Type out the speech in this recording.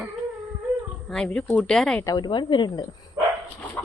ആ, ഇവർ കൂട്ടുകാരായിട്ടാ, ഒരുപാട് പേരുണ്ട്.